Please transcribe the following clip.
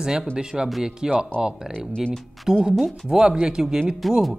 Exemplo, deixa eu abrir aqui, ó, peraí, o Game Turbo. Vou abrir aqui o Game Turbo.